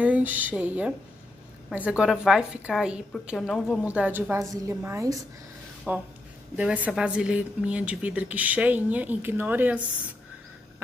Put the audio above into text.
Bem cheia. Mas agora vai ficar aí, porque eu não vou mudar de vasilha mais. Ó, deu essa vasilha minha de vidro aqui cheinha. Ignore as